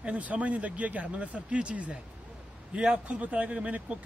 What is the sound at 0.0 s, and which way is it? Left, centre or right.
Speech, right.